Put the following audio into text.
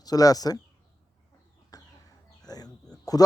চলে আসছে। ক্ষুধা।